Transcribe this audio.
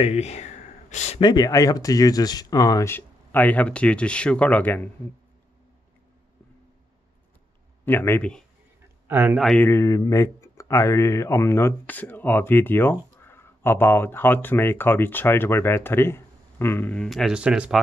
Maybe I have to use sugar again. Yeah, maybe. And I will upload a video about how to make a rechargeable battery as soon as possible.